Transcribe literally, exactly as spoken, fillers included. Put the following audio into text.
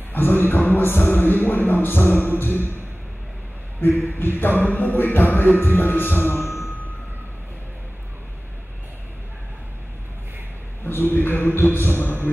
Aza likambo asalaka ye mwana na mosala ngo te, mais likambo moko etanga etindaka esala. Nazobeka kotondisama na.